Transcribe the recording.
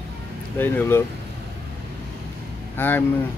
Đây liều lượng.